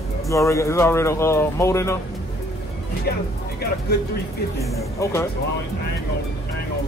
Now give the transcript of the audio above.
You already, it's already a motor in there? It got a good 350 in there. Okay. So I ain't gonna.